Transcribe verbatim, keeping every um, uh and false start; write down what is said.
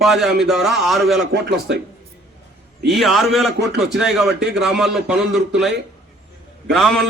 ఉపాధి హామీ ద్వారా ఆరు వేల కోట్లు వస్తాయి. ఈ ఆరు వేల కోట్లు వచ్చినాయి కాబట్టి గ్రామాల్లో పనులు దొరుకుతున్నాయి. గ్రామంలో.